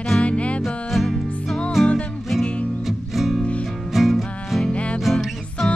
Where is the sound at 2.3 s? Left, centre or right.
Centre.